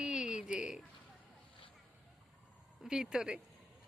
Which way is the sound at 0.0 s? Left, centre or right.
Centre.